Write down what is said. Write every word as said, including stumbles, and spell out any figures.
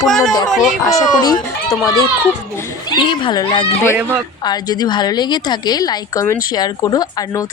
দেখো, আশা করি তোমাদের খুব ভালো লাগবে। আর যদি ভালো লেগে থাকে like, comment, share করো। আর নতুন।